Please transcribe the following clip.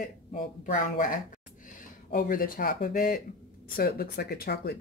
well, brown wax over the top of it, so it looks like a chocolate.